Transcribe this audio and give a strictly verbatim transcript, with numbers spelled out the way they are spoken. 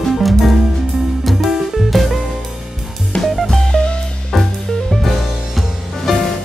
(no speech)